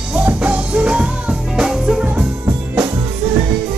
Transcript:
What comes around, comes around, you see.